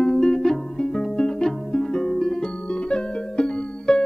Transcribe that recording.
(no speech)